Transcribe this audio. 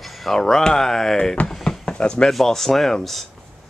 All right, that's Medball Slams.